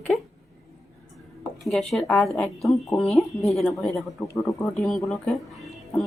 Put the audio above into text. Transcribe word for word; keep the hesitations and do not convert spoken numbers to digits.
গ্যাসের আঁচ একদম কমিয়ে ভেজে নেবো। এই দেখো, টুকরো টুকরো ডিমগুলোকে আমি।